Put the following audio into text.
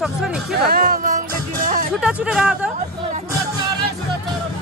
सक्छ नि, के भएको? छुट्टा छुट्टै राख त।